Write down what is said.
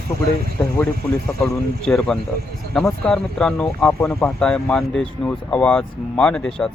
सुगडे दहिवडी पोलिसाकडून जेरबंद. नमस्कार मित्रांनो, आपण पाहताय माणदेश न्यूज, आवाज माणदेशाचा.